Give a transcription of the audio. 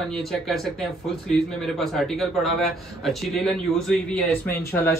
ये चेक कर सकते हैं, फुल स्लीव में मेरे पास आर्टिकल पड़ा हुआ है, अच्छी लीलन यूज हुई हुई है इसमें इंशाल्लाह।